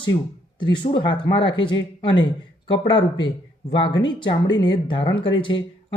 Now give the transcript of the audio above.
શિવ ત્રિશૂળ હાથમાં રાખે છે અને કપડા રૂપે વાઘની ચામડીને ધારણ કરે છે.